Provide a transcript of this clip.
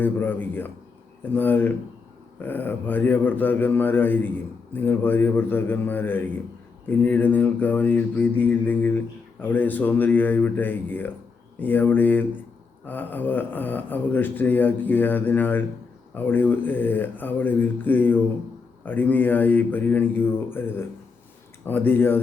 പ്രാപിക്കാം. എന്നാൽ ഭാര്യാഭർത്താക്കന്മാരായിരിക്കും. നിങ്ങൾ ഭാര്യാഭർത്താക്കന്മാരായിരിക്കും. പിന്നീട് നിങ്ങൾക്ക് അവനിൽ പ്രീതിയില്ലെങ്കിൽ അവളെ സ്വതന്ത്രിയായി വിട്ടയക്കുക. നീ അവളെ അപകൃഷ്ടയാക്കിയതിനാൽ അവളെ വിൽക്കുകയോ അടിമയായി പരിഗണിക്കുകയോ അരുത്. ആദ്യജാതൻ.